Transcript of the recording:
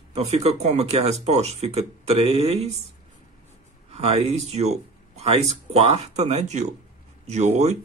Então, fica como aqui a resposta? Fica 3 raiz quarta, né, de 8.